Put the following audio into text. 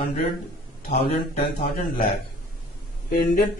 100,000, 10,000, lakh. Indian.